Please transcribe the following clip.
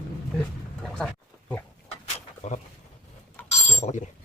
อย่างซ่าเนี่ย ครับ เนี่ยของมาติดนี่